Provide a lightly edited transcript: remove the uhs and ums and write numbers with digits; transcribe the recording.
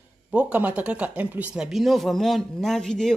Bokamata kaka un plus na bino vraiment na video.